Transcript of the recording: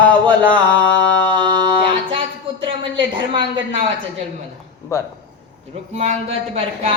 वला. त्याचाच पुत्र म्हणले धर्मांगद नावाचा जन्मला. बर. रुक्मांगद बरका.